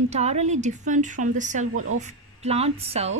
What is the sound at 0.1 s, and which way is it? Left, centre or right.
Speech, right.